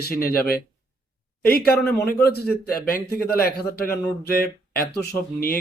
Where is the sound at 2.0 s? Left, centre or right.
Left.